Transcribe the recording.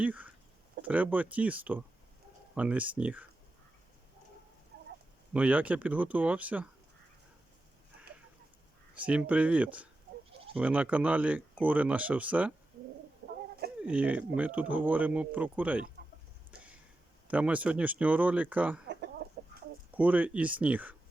Треба тісто, а не сніг. Ну, як я підготувався? Всім привіт! Ви на каналі Кури наше все. І ми тут говоримо про курей. Тема сьогоднішнього ролика — кури і сніг.